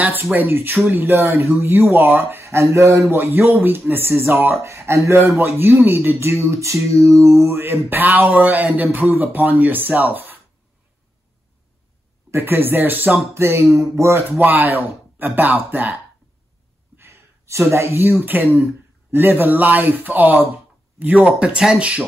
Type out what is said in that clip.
That's when you truly learn who you are and learn what your weaknesses are and learn what you need to do to empower and improve upon yourself. Because there's something worthwhile about that, so that you can live a life of your potential.